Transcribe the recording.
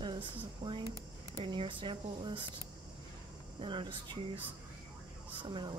So this is a plane, go nearest airport list, then I just choose somewhere.